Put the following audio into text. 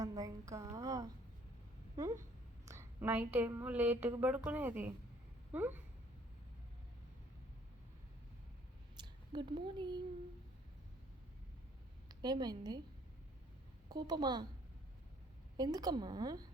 ఇంకా నైట్ ఏమో లేటుగా పడుకునేది. Good morning. ఏమైంది? కోపమా? ఎందుకమ్మా?